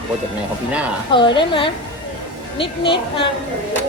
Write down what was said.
โปรเจกต์ไหนของปีหน้าเหรอ เผยได้ไหมนิดนิดๆอ่ะ